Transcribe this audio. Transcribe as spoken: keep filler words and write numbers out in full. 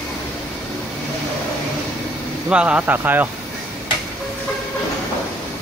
你把它打开哦。